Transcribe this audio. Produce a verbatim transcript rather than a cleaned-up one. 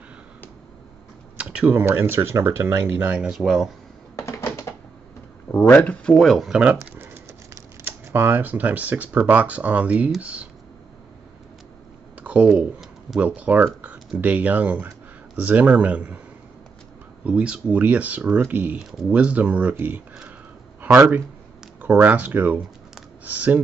Two of them were inserts numbered to ninety-nine as well. Red foil coming up. Five, sometimes six per box on these. Cole, Will Clark, DeJong, Zimmerman, Luis Urias, rookie, Wisdom rookie, Harvey, Carrasco, Cindy.